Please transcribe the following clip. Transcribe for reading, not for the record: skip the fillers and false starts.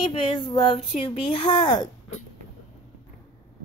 Bears love to be hugged.